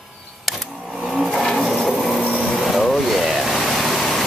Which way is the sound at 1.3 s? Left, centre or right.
Centre.